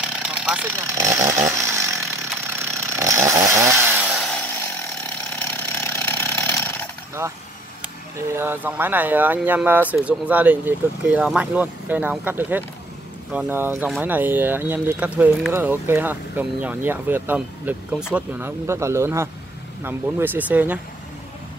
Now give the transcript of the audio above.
Phá xích nha. Rồi. Thì dòng máy này anh em sử dụng gia đình thì cực kỳ là mạnh luôn, cây nào cũng cắt được hết. Còn dòng máy này anh em đi cắt thuê cũng rất là ok ha, cầm nhỏ nhẹ vừa tầm, lực công suất của nó cũng rất là lớn ha, nằm 40cc nhé.